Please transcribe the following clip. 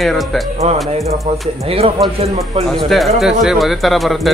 ಇರುತ್ತೆ. Niagara falls, Niagara falls ಏನ್ ಮಕ್ಕಳು ಅಷ್ಟೇ ಅಷ್ಟೇ ಸೇಮ್ ಅದೇ ತರ ಬರುತ್ತೆ.